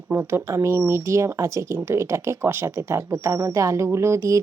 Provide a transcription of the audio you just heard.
মতন আমি মিডিয়াম আছে কিন্তু এটাকে কষাতে থাকবো। তার মধ্যে আলুগুলোও দিয়ে।